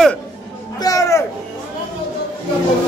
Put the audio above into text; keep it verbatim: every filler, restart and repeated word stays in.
Derek.